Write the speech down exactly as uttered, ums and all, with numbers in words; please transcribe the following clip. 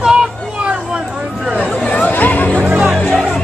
Fuck Y one hundred!